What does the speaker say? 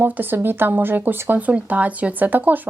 Замовте собі там, може, якусь консультацію, це також.